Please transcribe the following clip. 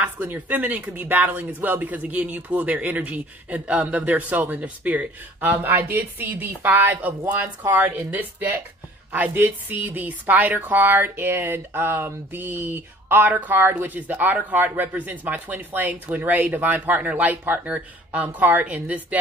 Masculine, your feminine could be battling as well, because again, you pull their energy and of their soul and their spirit. I did see the Five of Wands card in this deck. I did see the spider card and the otter card, which is the otter card represents my twin flame, twin ray, divine partner, life partner card in this deck.